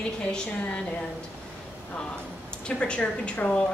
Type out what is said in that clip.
Communication and temperature control.